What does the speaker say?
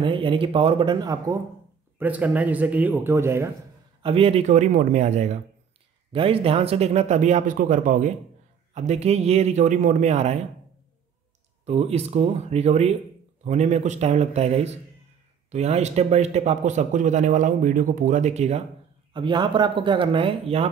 यानी कि power button आपको प्रेस करना है, जिससे कि ये ओके हो जाएगा। अब ये रिकवरी मोड में आ जाएगा। गाइस ध्यान से देखना तभी आप इसको कर पाओगे। अब देखिए ये रिकवरी मोड में आ रहा है, तो इसको रिकवरी होने में कुछ टाइम लगता है गाइस। तो यहाँ step by step आपको सब कुछ बताने वाला हूँ, वीडियो को पूरा देखिएगा। अब यहाँ पर आपको क्या करना है, यहाँ।